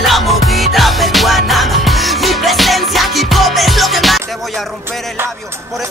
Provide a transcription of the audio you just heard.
La movida peruana, mi presencia hip hop es lo que más. Te voy a romper el labio. Por eso.